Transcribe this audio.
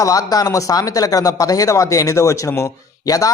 వాగ్దానము సామెతల గ్రంథం 15వ అధ్యాయం 8వ వచనము.